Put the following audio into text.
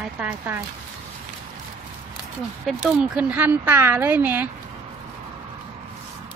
าย ตาย ตาย เป็นตุ่มขึ้นทันตาเลยแหม